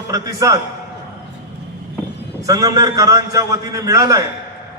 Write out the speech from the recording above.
प्रतिसाद संगमनेरकरांच्या वतीने मिळालाय.